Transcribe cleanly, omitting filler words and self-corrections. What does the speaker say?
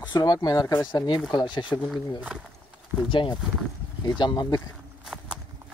Kusura bakmayın arkadaşlar, niye bu kadar şaşırdım bilmiyorum. Heyecan yaptık. Heyecanlandık.